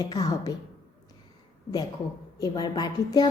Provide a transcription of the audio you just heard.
দেখা হবে। দেখো, এবার বাটিতে।